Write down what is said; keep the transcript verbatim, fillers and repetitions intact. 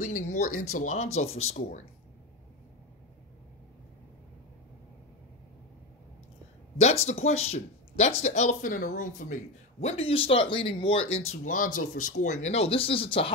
Leaning more into Lonzo for scoring? That's the question. That's the elephant in the room for me. When do you start leaning more into Lonzo for scoring? And no, this isn't to